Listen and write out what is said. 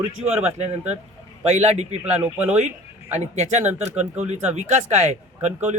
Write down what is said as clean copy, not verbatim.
खुर्चीवर बसल्यानंतर पहिला DP plan open होईल आणि त्याच्यानंतर कणकवलीचा विकास काय आहे, कणकवली.